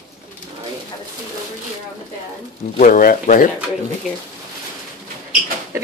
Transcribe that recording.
All right, have a seat over here on the bed. Where we're at? Right here? Yeah, right over here. Have